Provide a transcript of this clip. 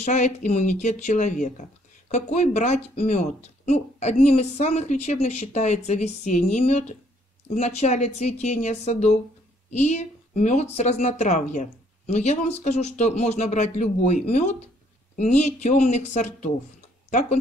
Повышает иммунитет человека. Какой брать мед? Ну, одним из самых лечебных считается весенний мед в начале цветения садов и мед с разнотравья. Но я вам скажу, что можно брать любой мед не темных сортов. Так он